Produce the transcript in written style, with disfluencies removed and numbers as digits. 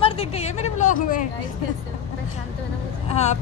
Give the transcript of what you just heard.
दिख गई है मेरे ब्लॉग में। हाँ।